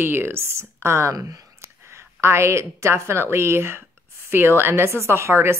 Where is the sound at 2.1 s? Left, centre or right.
Right.